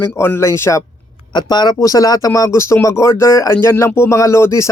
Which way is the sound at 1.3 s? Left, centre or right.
Left.